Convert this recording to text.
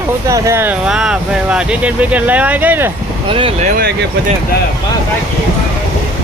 હોતા છે. વાહ ભાઈ વાહ, ટિકિટ બિકિટ લેવાય ગઈ ને? અરે લેવાય કે બધે પાસ.